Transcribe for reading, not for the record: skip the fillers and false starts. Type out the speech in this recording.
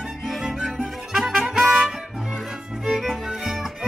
(no speech)